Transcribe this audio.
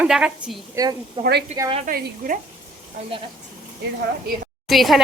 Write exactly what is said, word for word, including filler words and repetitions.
আমি দেখাচ্ছি, ধরো একটু ক্যামেরাটা এদিক ঘুরে, আমি দেখাচ্ছি। এই ধরো, তো এখানে।